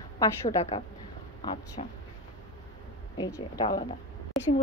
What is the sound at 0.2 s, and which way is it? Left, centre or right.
A woman's voice, centre.